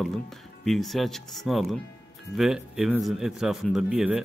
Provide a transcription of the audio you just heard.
Alın, bilgisayar çıktısını alın ve evinizin etrafında bir yere.